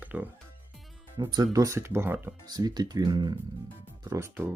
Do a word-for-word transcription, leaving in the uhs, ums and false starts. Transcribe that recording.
Тобто, ну, це досить багато. Світить він просто.